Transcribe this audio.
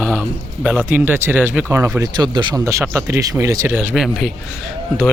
বেলা 3টায় ছেড়ে আসবে। কর্ণফুলী 14 সন্ধ্যা 7টা 30 মিনিটে ছেড়ে আসবে। এমভি।